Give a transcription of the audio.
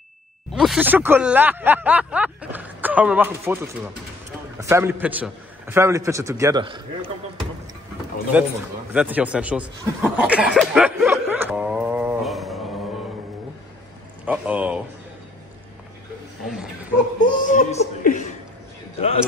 Mousse Schokolade. Komm, wir machen ein Foto zusammen. A family picture. A family picture together. Ja, komm, komm, komm. Setz dich auf seinen Schoß. Oh. Oh oh. Oh mein Gott, wie süß, Digga.